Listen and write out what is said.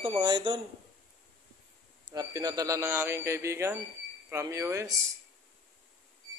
Ito mga idol. At pinadala ng aking kaibigan from US.